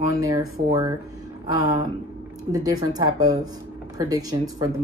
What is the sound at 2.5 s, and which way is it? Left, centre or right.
Speech, centre.